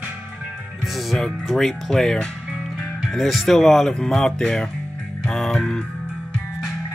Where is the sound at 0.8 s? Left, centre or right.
Centre.